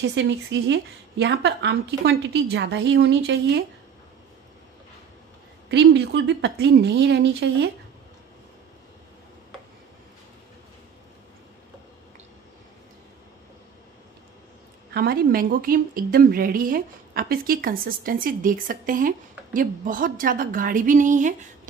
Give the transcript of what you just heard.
अच्छे से मिक्स कीजिए। यहाँ पर आम की क्वांटिटी ज़्यादा ही होनी चाहिए, क्रीम बिल्कुल भी पतली नहीं रहनी चाहिए। हमारी मैंगो क्रीम एकदम रेडी है। आप इसकी कंसिस्टेंसी देख सकते हैं, ये बहुत ज़्यादा गाढ़ी भी नहीं है।